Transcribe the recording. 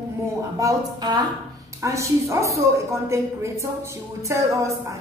More about her, and she's also a content creator. She will tell us her.